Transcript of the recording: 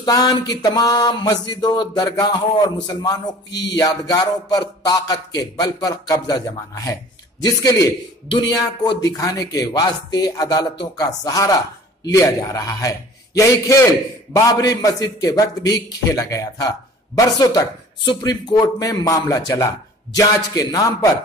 हिंदुस्तान की तमाम मस्जिदों, दरगाहों और मुसलमानों की यादगारों पर ताकत के बल पर कब्जा जमाना है, जिसके लिए दुनिया को दिखाने के वास्ते अदालतों का सहारा लिया जा रहा है। यही खेल बाबरी मस्जिद के वक्त भी खेला गया था। बरसों तक सुप्रीम कोर्ट में मामला चला। जांच के नाम पर।